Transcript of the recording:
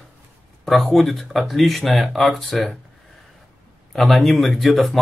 Проходит отличная акция анонимных Дедов.